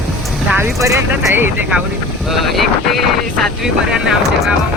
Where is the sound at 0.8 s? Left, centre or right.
Right.